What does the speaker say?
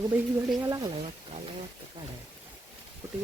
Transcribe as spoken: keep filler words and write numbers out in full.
बाई, ही घडी यायला लागलाय वाटतं, आलाय वाटतं काढाय. कुठे?